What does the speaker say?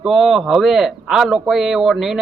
તો હવે આ લોકોએ એવો નિર્ણય.